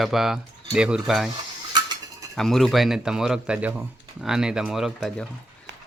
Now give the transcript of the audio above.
બાપા, દેહુરભાઈ, આ મુરુભાઈને તમે ઓળખતા જહો, આને તમે ઓળખતા જહો.